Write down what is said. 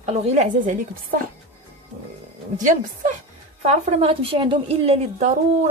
Alors الا عزاز عليك بصح ديال بصح، فعرف راه ما غتمشي عندهم الا للضرورة.